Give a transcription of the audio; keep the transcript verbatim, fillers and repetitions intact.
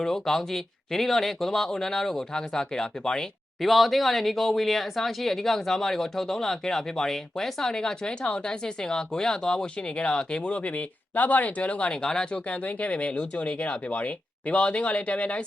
တို့ခေါင်းကြီးလင်းနီလောနဲ့ဂိုသမားအိုနာနာတို့ကိုထားကစားခဲ့တာဖြစ်ပါတယ်။ဘီဘာအသင်းကလည်းနီကိုဝီလီယံအစားရှိတဲ့အဓိကကစားသမားတွေကိုထုတ်သုံးလာခဲ့တာဖြစ်ပါတယ်။ပွဲစတွေကချွဲထောင်တိုက်စစ်ဆင်ကဂိုးရသွားဖို့ရှိနေခဲ့တာကဂေမိုးတို့ဖြစ်ပြီးလှပတဲ့တွဲလုံးကနေဂါနာချိုကန်သွင်းခဲ့ပေမဲ့လူကျွံနေခဲ့တာဖြစ်ပါတယ်။ဘီဘာအသင်းကလည်းတံပြန်တိုက်